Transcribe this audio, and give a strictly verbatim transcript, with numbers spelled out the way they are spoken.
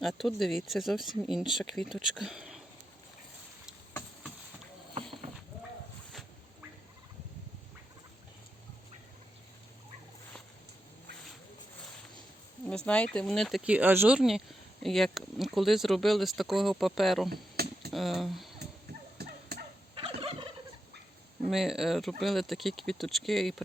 А тут, дивіться, зовсім інша квіточка. Ви знаєте, вони такі ажурні, як коли зробили з такого паперу. Ми робили такі квіточки і